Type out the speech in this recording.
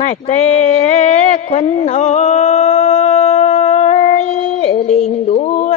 Maaih zeiz kuonx oix lingc nduov